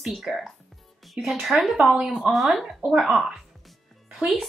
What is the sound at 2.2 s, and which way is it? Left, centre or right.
Speech, centre.